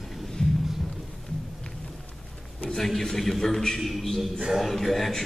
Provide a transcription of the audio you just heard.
We thank you for your virtues and for all of your attributes.